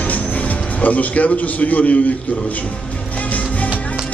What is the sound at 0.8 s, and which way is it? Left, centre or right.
Speech, left.